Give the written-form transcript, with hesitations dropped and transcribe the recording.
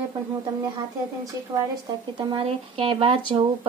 પણ હું તમને હાથેથી શીખવાડીશ તાકી તમારે ક્યાંય બહાર જવું.